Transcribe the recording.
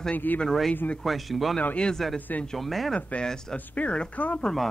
Think even raising the question, well, now, is that essential manifest a spirit of compromise?